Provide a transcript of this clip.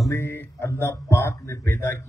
हमें अल्लाह पाक ने पैदा।